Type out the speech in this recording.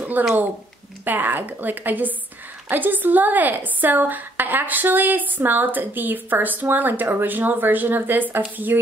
Little bag. Like I just love it. So I actually smelled the first one, like the original version of this, a few